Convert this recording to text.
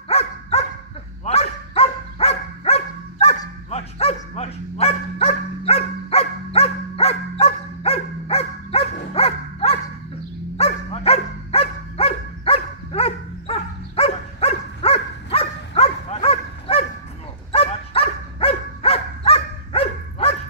Lakši. Lakši, lakši, lakši. Lakši. Lakši.